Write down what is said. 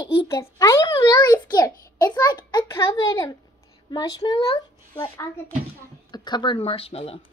Eat this. I am really scared. It's like a covered marshmallow. Look, I'll get this one. A covered marshmallow.